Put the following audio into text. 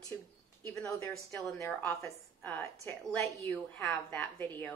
to, even though they're still in their office, to let you have that video.